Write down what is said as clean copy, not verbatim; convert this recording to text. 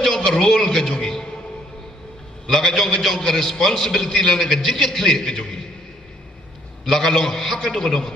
Jong ka role ka jongi. La ka jong ka responsibility la ka jingkit khlieh ka jong ngi. La ka long ha kano kano ka.